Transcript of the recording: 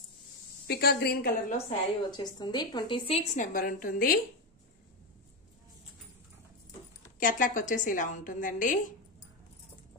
Peacock green colour లో శారీ వచ్చేస్తుంది. 26 number ఉంటుంది. క్యాట్లాగ్ వచ్చేసి ఇలా ఉంటుందండి.